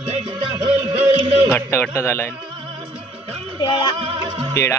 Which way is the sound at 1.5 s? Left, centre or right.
Left.